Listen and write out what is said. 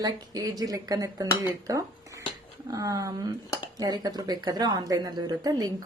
KG ಲೆಕ್ಕನೇ ತಂದಿತ್ತು. ಯಾರಿಗಾದ್ರೂ ಬೇಕಾದ್ರೆ ಆನ್ಲೈನಲ್ಲೂ ಇರುತ್ತೆ, ಲಿಂಕ್.